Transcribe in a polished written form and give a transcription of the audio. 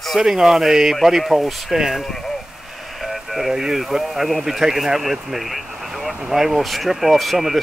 Sitting on a Buddipole stand that I use, but I won't be taking that with me. And I will strip off some of the